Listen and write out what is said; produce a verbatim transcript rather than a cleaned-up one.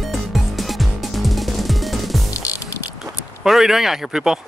What are we doing out here, people?